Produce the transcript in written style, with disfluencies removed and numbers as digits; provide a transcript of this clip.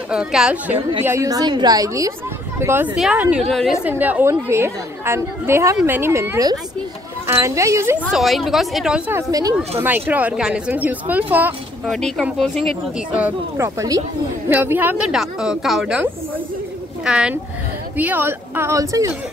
Calcium, we are using dry leaves because they are nutritious in their own way and they have many minerals. And we are using soil because it also has many microorganisms useful for decomposing it properly. Here we have the cow dung, and we all are also